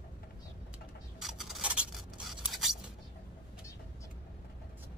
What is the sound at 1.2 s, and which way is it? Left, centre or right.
Scissors, centre.